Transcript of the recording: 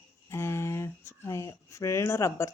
Full rubber.